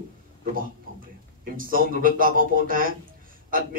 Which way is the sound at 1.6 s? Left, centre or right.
Right.